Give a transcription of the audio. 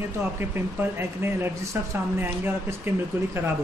तो आपके pimple, acne, allergy सब सामने आएंगे और आपकी स्किन बिल्कुल ही खराब।